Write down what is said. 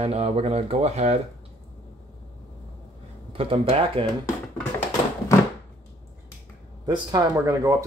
And we're going to go ahead, put them back in. This time we're going to go up